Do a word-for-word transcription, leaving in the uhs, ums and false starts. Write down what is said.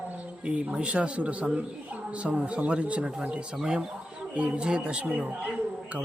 ఈ మహిషాసుర సం సం- సంహరించినటువంటి సమయం ఈ విజయదశమిలో.